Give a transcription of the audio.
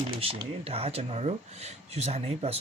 လို့ရှိရင်ဒါကကျွန်တော်တို့ username password။